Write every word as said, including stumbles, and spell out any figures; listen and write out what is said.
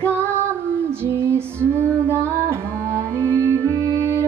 ガンジス川に。